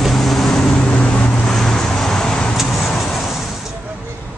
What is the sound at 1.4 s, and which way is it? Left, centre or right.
Vehicle, centre.